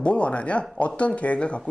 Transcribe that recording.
뭘 원하냐? 어떤 계획을 갖고